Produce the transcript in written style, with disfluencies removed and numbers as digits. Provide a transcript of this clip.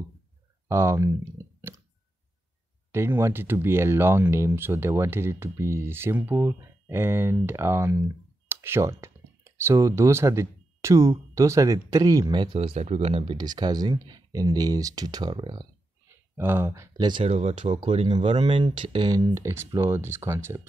They didn't want it to be a long name, so they wanted it to be simple and short. So those are the three methods that we're going to be discussing in this tutorial. Let's head over to our coding environment and explore this concept.